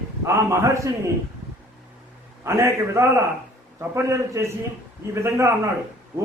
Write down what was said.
ఆ మహర్షిని అనేక విధాల సపర్యలు చేసి ఈ విధంగా అన్నాడు.